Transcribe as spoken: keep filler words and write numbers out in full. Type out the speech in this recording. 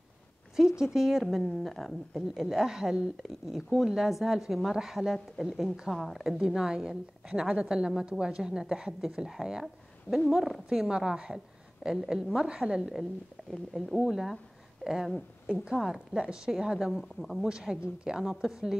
في كثير من الأهل يكون لا زال في مرحلة الإنكار، ال denial. إحنا عادة لما تواجهنا تحدي في الحياة بنمر في مراحل. المرحلة الأولى إنكار، لا الشيء هذا مش حقيقي، أنا طفلي.